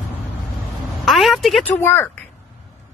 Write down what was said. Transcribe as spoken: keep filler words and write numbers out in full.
I have to get to work.